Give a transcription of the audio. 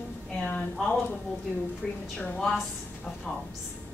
And all of them will do premature loss of homes.